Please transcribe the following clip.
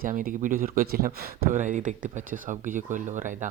আমি এদিকে video shoot করছিলাম, তো ওরা এদিকে দেখতে পাচ্ছে সব কিছু করলো ওরাই।